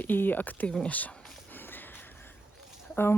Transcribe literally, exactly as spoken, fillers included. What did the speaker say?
І активніше.